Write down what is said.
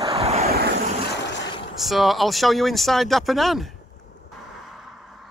So I'll show you inside Dapper Dan.